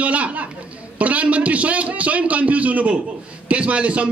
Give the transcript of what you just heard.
होला। प्रधानमन्त्री स्वयं कन्फ्युज हुनुभयो। त्यसमाले।